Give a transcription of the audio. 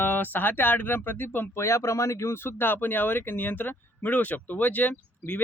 6 ते 8 ग्रॅम प्रतिपंप याप्रमाणे घेऊन सुद्धा आपण यावर एक नियंत्रण मिळवू शकतो. व जे